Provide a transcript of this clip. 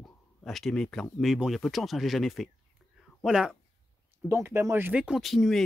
Acheter mes plants. Mais bon, il y a peu de chance, hein, je l'ai jamais fait. Voilà. Donc, ben moi, je vais continuer.